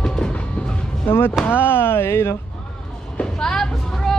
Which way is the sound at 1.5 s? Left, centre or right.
Left.